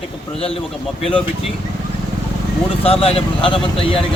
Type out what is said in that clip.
ప్రజల్ని ఒక మభ్యలో పెట్టి 3 సార్లు ఆయన ప్రధానమంత్రి అయ్యాడు.